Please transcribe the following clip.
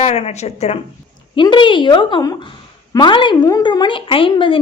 நட்சத்திரம். இன்றைய யோகம் மாலை 3:50.